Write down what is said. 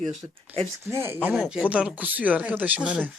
Evzik ne? Ama o kadar kusuyor arkadaşım hani.